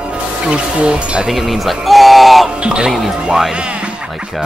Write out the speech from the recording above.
Fruitful. I think it means like... Oh! I think it means wide. Like,